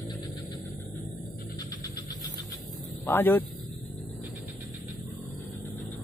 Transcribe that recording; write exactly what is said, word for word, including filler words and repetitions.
Lanjut.